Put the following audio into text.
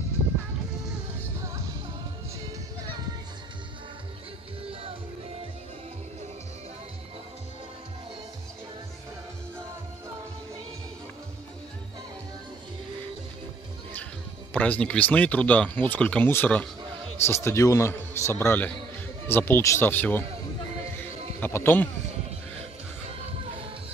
Праздник весны и труда. Вот сколько мусора со стадиона собрали за полчаса всего. А потом